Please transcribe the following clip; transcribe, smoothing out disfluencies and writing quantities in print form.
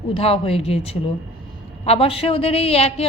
উধাও হয়ে গিয়েছিল। অবশ্য ওদের এই একে